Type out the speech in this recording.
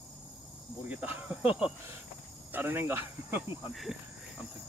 모르겠다. 다른 애인가? 아무튼.